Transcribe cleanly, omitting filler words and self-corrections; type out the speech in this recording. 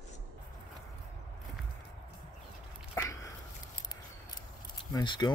Nice going.